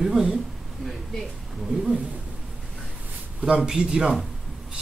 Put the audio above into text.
1번이에요? 네. 네. 1번이네. 그 다음 BD랑.